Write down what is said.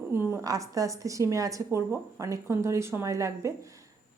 আস্তে আস্তে সিমে আছে করব, অনেকক্ষণ ধরেই সময় লাগবে।